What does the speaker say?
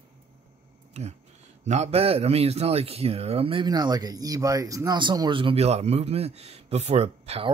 Yeah, not bad. I mean, it's not like, you know, maybe not like an e-bike. It's not something where there's going to be a lot of movement, but for a power